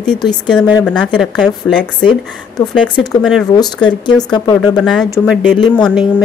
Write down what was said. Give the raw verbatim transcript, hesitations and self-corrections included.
थी। तो इसके अंदर मैंने बना के रखा है फ्लैक्स सीड। तो फ्लैक्स सीड को मैंने रोस्ट करके उसका पाउडर बनाया, जो मैं डेली मॉर्निंग में।